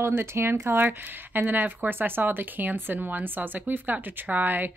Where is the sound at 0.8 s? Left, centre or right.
Right.